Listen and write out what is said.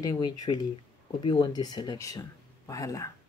Didn't win truly. Obi won this election. Wahala.